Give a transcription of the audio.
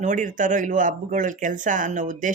ನೋಡಿರ್ತಾರೋ ಇಲ್ವೋ ಹಬ್ಬಗಳ ಕೆಲಸ ಅನ್ನೋ ಉದ್ದೇಶ.